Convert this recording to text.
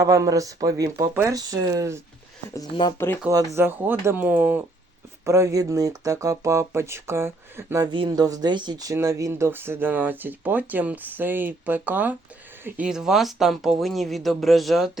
Вам розповім. По-перше, наприклад, заходимо в провідник, така папочка на Windows 10 чи на Windows 11. Потім цей ПК, і вас там повинні відображати.